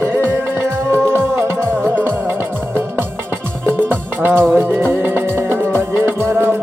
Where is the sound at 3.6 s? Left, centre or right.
Right.